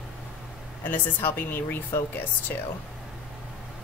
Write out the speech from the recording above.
And this is helping me refocus too.